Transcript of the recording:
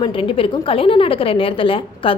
ரெண்டு பேருக்கும் கல்யாணம் நடக்கிற நேரத்துல.